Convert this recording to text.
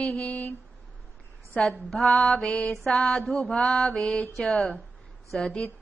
सद्भावे साधुभावे च।